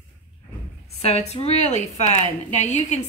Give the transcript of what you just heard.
So it's really fun. Now you can